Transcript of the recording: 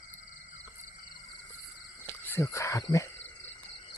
เสื้อขาดไหม